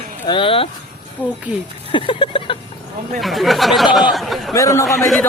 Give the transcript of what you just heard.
Ano? Puki. Ito, meron na kami dito.